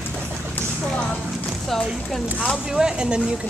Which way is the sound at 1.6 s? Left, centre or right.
Centre.